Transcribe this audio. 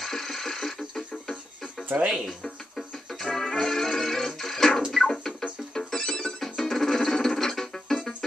3.